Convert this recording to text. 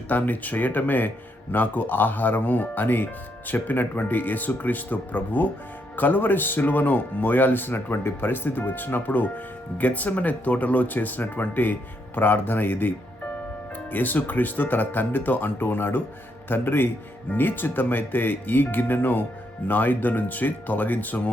చిత్తాన్ని చేయటమే నాకు ఆహారము అని చెప్పినటువంటి యేసుక్రీస్తు ప్రభువు కలువరి సిలువను మోయాల్సినటువంటి పరిస్థితి వచ్చినప్పుడు గెత్సెమనే తోటలో చేసినటువంటి ప్రార్థన ఇది. యేసుక్రీస్తు తన తండ్రితో అంటూ ఉన్నాడు, తండ్రి, నీ చిత్తమైతే ఈ గిన్నెను నా యొద్ద నుంచి తొలగించుము.